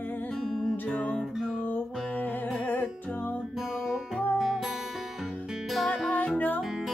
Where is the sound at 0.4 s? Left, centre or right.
Centre.